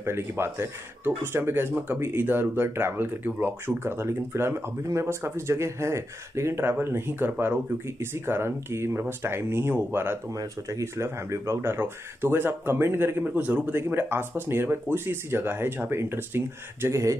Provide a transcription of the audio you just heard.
पहले की बात है। तो उस टाइम पे गाइस मैं कभी इधर उधर ट्रैवल करके व्लॉग शूट करता, लेकिन फिलहाल मैं अभी भी मेरे पास काफ़ी जगह है लेकिन ट्रैवल नहीं कर पा रहा हूँ क्योंकि इसी कारण कि मेरे पास टाइम नहीं हो पा रहा। तो मैं सोचा कि इसलिए फैमिली व्लॉग डाल रहा हूँ। तो गाइस आप कमेंट करके मेरे को जरूर बताइए कि मेरे आसपास नियर बाय कोई सी ऐसी जगह है जहाँ पे इंटरेस्टिंग जगह है।